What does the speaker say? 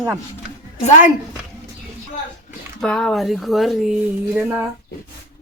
যান। বাবারি ঘর রে না।